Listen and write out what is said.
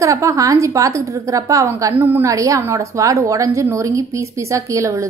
இருக்கிறப்ப ஹாஞ்சி பார்த்துக்கிட்டு இருக்கிறப்ப அவன் கண்ணு முன்னாடியே அவனோட ஸ்வாடு உடஞ்சு நொறுங்கி பீஸ் பீஸாக கீழே விழுது.